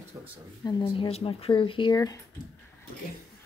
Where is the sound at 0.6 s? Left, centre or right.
Centre.